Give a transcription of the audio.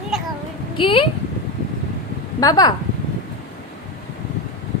কি বাবা?